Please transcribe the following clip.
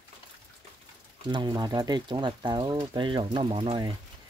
Nông mà ra đây chúng ta tao cái rổ nó mỏ này.